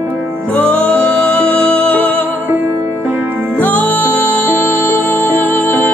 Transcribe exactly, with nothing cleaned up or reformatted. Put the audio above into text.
No, no.